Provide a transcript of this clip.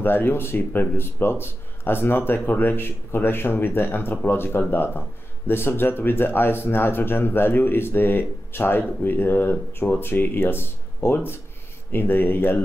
Value, see previous plots, has not a correlation with the anthropological data. The subject with the highest nitrogen value is the child with 2 or 3 years old in the